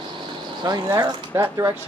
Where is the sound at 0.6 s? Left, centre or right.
Right.